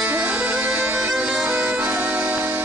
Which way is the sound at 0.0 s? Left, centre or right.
Right.